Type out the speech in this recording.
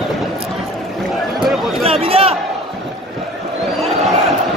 Bir daha, bir daha.